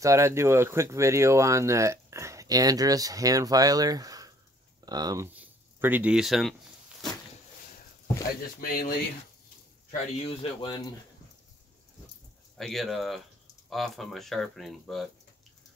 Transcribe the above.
Thought I'd do a quick video on the Andrus hand filer. Pretty decent. I just mainly try to use it when I get off on my sharpening, but